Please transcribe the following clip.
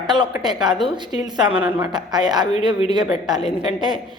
బట్టలు ఒక్కటే కాదు, స్టీల్ సామాన్ అనమాట. ఆ వీడియో విడిగా పెట్టాలి, ఎందుకంటే.